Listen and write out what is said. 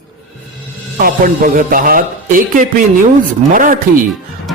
आपण बघत आहात AKP news Marathi.